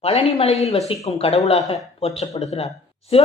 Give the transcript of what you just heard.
பழனிமலையில் வசிக்கும் கடவுளாக போற்றப்படுகிறார்.